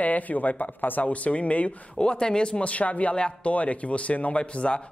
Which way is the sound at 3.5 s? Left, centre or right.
Left.